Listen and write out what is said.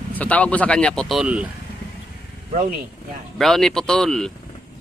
So tawag mo sa kanya putol. Brownie. Yan. Brownie putol.